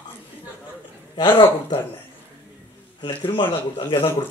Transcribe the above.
யாரா கொடுத்தாங்க? அந்த திருமால் தான் கொடுத்தா, அங்கே தான் கொடுத்தாங்க.